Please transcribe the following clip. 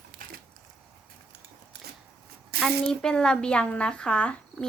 อันนี้เป็นระเบียงนะคะ